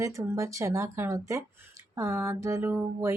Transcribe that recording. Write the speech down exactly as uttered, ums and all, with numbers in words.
ತುಂಬ ಚೆನ್ನಾಗಿ ಕಾಣುತ್ತೆ. ಅದರಲ್ಲೂ. ವೈಟ್.